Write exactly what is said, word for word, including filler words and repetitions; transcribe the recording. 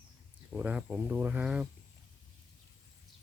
ดูนะครับผมดูนะครับ